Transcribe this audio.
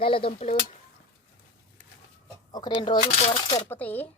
బంగాళాదుంపలు ఒక 2 రోజులు కూరకు సరిపోతాయి.